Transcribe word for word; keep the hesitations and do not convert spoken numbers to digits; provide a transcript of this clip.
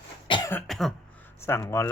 สั่งออน